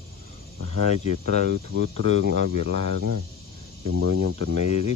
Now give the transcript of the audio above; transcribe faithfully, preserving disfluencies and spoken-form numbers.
ប្រហែលជាត្រូវធ្វើទ្រើងឲ្យវាឡើងហើយ។ វាមើលខ្ញុំតនេនេះ។